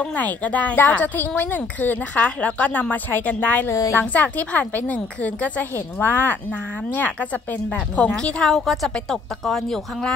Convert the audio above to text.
ตรงไหนก็ได้ดาวจะทิ้งไว้1คืนนะคะ แล้วก็นำมาใช้กันได้เลย หลังจากที่ผ่านไป1คืนก็จะเห็นว่าน้ำเนี่ยก็จะเป็นแบบนี้ผงขี้เถ้าก็จะไปตกตะกอนอยู่ข้างล่าง